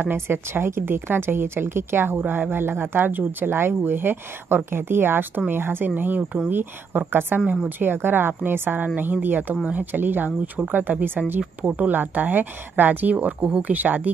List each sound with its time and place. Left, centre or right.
0.0 s a woman's voice: right